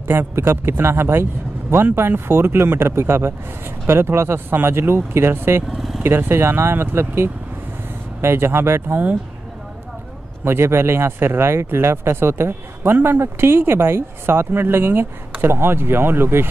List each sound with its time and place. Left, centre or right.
0.4 s speech: right
5.8 s vehicle: centre
6.0 s speech: right
10.4 s speech: right